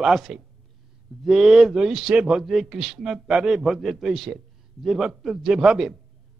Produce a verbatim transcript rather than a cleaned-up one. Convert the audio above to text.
আছে। যে জৈসে ভজে কৃষ্ণ তারে ভজে তৈসে, যে ভক্ত যেভাবে।